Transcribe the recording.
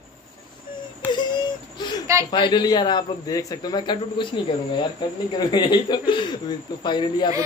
तो फाइनली यार आप लोग देख सकते हो, मैं कट उट कुछ नहीं करूंगा यार, कट नहीं करूंगा यही तो। फाइनली आप।